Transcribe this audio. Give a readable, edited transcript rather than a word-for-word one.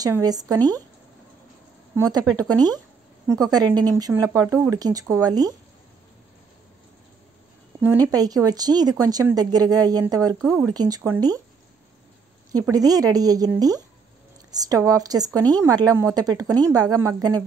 కొంచెం వేసుకొని మూత పెట్టుకొని ఇంకొక 2 నిమిషంల పాటు ఉడికించుకోవాలి. నూనె పైకి వచ్చి ఇది కొంచెం దగ్గరగా అయ్యేంత వరకు ఉడికించుకోండి. ఇప్పుడు ఇది రెడీ అయ్యింది. స్టవ్ ఆఫ్ చేసుకొని మరలా మూత పెట్టుకొని బాగా మగ్గనివ్వాలి.